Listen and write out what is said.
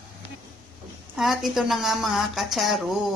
At ito na nga mga kacharo.